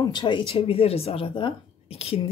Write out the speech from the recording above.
Çay içebiliriz arada. İkindi.